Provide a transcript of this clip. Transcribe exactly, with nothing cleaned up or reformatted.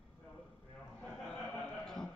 That was a fail. Can't.